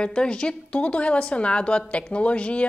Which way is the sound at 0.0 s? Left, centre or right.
Centre.